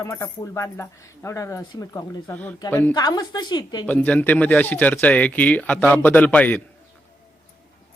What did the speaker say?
मोठा पूल बांधला, एवढा सिमेंट कॉन्क्रीटचा रोड केला, कामच तशी आहेत त्यांची. पण जनतेमध्ये अशी चर्चा आहे की आता बदल पाहिजे.